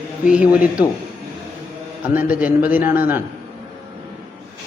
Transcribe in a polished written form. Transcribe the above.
ഫീഹി ഉലിത്തു, അന്ന് എന്റെ ജന്മദിനാണ് എന്നാണ്.